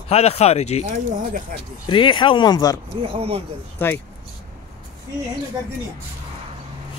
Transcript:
هذا خارجي. أيوه هذا خارجي. ريحه ومنظر. ريحه ومنظر. طيب. في هنا جاردينيا.